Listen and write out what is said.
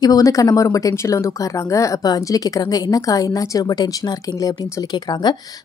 இப்போ வந்து கண்ணம்மா ரொம்ப டென்ஷனில் வந்து உட்காடுறாங்க. அப்போ அஞ்சலி கேட்குறாங்க, என்னக்கா என்னாச்சு ரொம்ப டென்ஷனாக இருக்கீங்களே அப்படின்னு சொல்லி கேட்குறாங்க.